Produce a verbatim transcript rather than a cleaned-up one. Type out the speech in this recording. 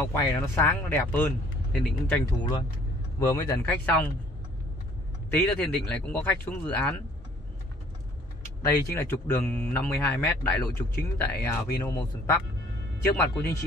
Quay là nó sáng, nó đẹp hơn. Thiên Định cũng tranh thủ luôn. Vừa mới dẫn khách xong, tí nữa Thiên Định lại cũng có khách xuống dự án. Đây chính là trục đường năm mươi hai mét, đại lộ trục chính tại Vinhomes Ocean Park. Trước mặt của anh chị.